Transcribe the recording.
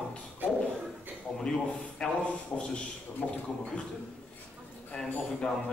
Op, om een uur of 11, of ze mochten komen buurten. En of ik dan